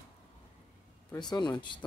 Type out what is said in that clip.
Impressionante.